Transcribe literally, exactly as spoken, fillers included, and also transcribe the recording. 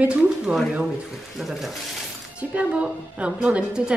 Met tout? Bon allez, on met tout, on n'a pas peur. Super beau. Alors là, on a mis totalement.